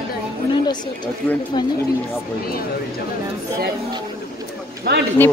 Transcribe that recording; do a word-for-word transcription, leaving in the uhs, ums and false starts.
Unaenda sasa Ya twenty kufanya? Kumi hapo hivyo. Ni.